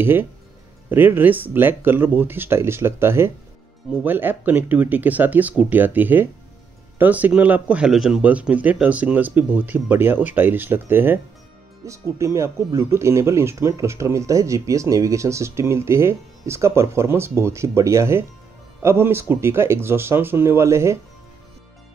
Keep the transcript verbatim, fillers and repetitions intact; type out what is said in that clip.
है। Red race black colour बहुत ही stylish लगता है। Mobile app connectivity के साथ ये स्कूटी आती है। टर्न सिग्नल आपको हेलोजन बल्ब मिलते हैं। टर्न सिग्नल्स भी बहुत ही बढ़िया और स्टाइलिश लगते हैं। इस स्कूटी में आपको Bluetooth enable instrument cluster मिलता है, G P S navigation system मिलती है। इसका परफॉर्मेंस बहुत ही बढ़िया है। अब हम इस स्कूटी का एग्जॉस्ट साउंड सुनने वाले हैं।